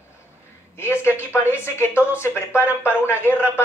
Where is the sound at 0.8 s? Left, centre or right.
Left.